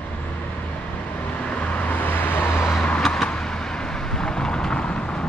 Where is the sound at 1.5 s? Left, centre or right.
Left.